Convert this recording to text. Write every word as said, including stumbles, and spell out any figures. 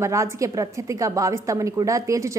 రాజకీయ ప్రత్యర్థిగా భావిస్తామని కూడా తేల్చి.